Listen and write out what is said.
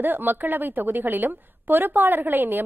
மக்களவை தொகுதிகளிலும் பொறுப்பாளர்களை.